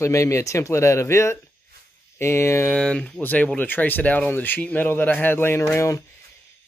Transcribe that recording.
They made me a template out of it and was able to trace it out on the sheet metal that I had laying around.